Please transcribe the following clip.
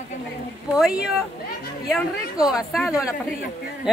Pollo bien rico, asado a la parrilla.